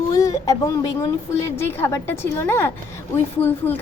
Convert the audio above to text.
ফুল এবং বেগুনি ফুলের যে খাবারটা ছিল না, ওই ফুল ফুল।